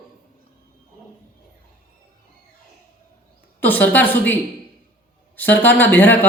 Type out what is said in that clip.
તો સરકાર સુધી, સરકારના બહેરા.